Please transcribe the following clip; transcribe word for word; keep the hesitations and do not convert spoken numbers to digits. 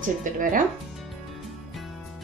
എടുത്തിട്ട് വരാം.